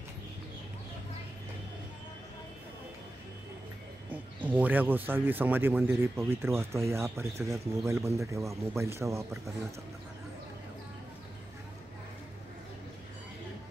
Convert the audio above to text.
मोरया गोसावी समाधी मंदिर ही पवित्र वास्तू आहे. या परिसरात मोबाईल बंद ठेवा. मोबाईलचा वापर करण्यास.